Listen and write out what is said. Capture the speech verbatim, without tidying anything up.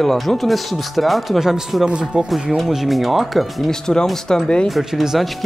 Junto nesse substrato, nós já misturamos um pouco de humus de minhoca e misturamos também fertilizante.